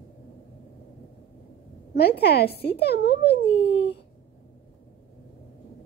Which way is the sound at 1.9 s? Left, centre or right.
Left.